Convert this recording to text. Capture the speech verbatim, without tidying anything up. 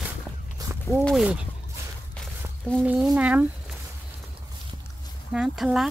อุ้ย ตรงนี้น้ำ น้ำทะลัก